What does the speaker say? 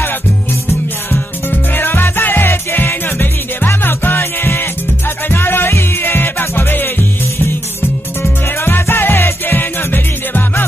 Agakumia. Pero basaretie nyombe rinde bamokonye, akanyoro iye bakobeyeri. Pero basaretie nyombe rinde bamokonye.